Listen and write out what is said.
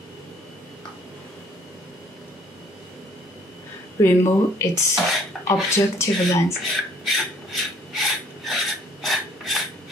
Remove its objective lens.